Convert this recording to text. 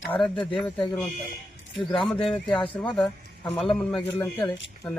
ಆರಾಧ್ಯ ದೇವತೆ ಆಗಿರುವಂಥ ಶ್ರೀ ಗ್ರಾಮ ದೇವತೆಯ ಆಶೀರ್ವಾದ ಆ ಮಲ್ಲಮ್ಮನ ಮ್ಯಾಗಿರ್ಲಿ ಅಂತೇಳಿ ನನ್ನ.